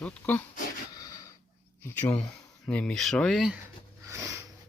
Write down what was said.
Чітко. Нічого не мішає.